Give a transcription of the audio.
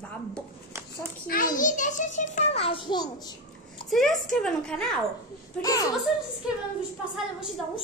Só que... Aí, deixa eu te falar, gente. Você já se inscreveu no canal? Porque se você não se inscreveu no vídeo passado, eu vou te dar um